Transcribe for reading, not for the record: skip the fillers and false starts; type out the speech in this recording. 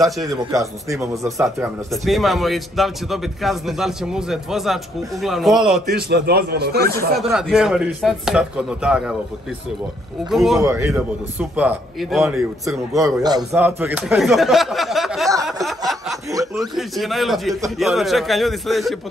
Sad će idemo kaznu, snimamo za sat vremena šta će. Snimamo i da li će dobiti kaznu, da li ćemo uzeti vozačku, uglavnom. Kola otišla, dozvola otišla. Šta se sad radi? Nema ništa. Sad kod notara, evo, potpisujemo ugovor, idemo do SUP-a, oni u Crnu Goru, ja u zatvor i to je to. Lučić je najluđi, jedva čekam ljudi sledeći.